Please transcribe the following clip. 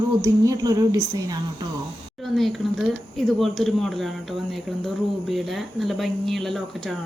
ഒതുങ്ങിയിട്ടുള്ളൊരു ഡിസൈനാണ് കേട്ടോ വന്നേക്കണത്. ഇതുപോലത്തെ ഒരു മോഡലാണ് കേട്ടോ വന്നേക്കണത്. റൂബിയുടെ നല്ല ഭംഗിയുള്ള ലോക്കറ്റാണ്.